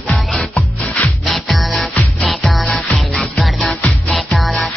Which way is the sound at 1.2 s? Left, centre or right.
Centre.